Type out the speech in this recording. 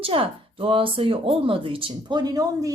Doğal sayı olmadığı için polinom.